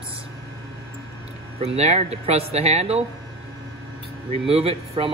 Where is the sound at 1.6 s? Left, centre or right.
Centre.